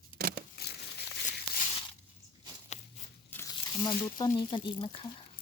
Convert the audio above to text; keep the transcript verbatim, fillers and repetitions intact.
มาดูต้นนี้กันอีกนะคะ